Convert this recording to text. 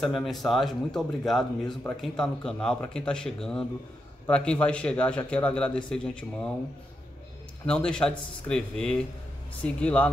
É a minha mensagem. Muito obrigado mesmo para quem está no canal, para quem está chegando, para quem vai chegar, já quero agradecer de antemão. Não deixar de se inscrever, seguir lá.